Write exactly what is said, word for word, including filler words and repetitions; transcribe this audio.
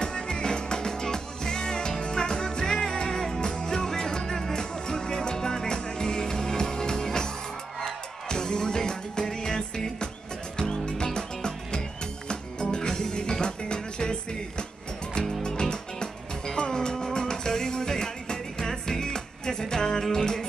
लगी। तू मुझे मैं तुझे जो भी हो दिल में वो खुल के बताने लगी। चढ़ी मुझे यारी तेरी ऐसी, ओ खड़ी मेरी बातें नशे सी, ओ चढ़ी मुझे यारी तेरी ऐसी जैसे दारू।